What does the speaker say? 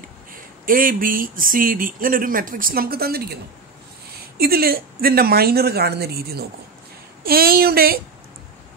A B C D ഇങ്ങനെ ഒരു matrix നമുക്ക് തന്നിരിക്കുന്നു. ഇതിന്റെ മൈനർ കാണുന്ന രീതി നോക്കൂ. എയുടെ